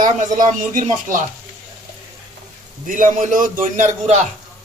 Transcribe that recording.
মেজলা মুরগির মশলা দিলাম, হইলো দৈন্যার গুঁড়া।